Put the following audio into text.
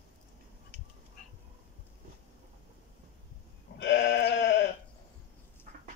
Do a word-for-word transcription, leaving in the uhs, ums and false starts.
(no speech)